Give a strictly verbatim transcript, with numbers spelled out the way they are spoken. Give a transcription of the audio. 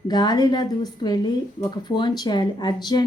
గాలిలా దూసుకువెళ్ళి ఒక ఫోన్ చేయాలి. అర్జెంట్.